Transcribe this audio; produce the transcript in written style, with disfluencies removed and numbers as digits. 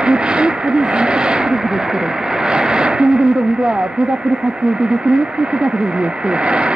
제427호 기록대로 중근동과 북아프리카 지역에 계시는 청취자들을 위해서.